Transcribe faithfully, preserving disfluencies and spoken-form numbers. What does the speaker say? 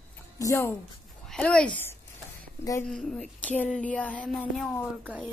Yo hello guys, guys खेल लिया है मैंने और गाइस।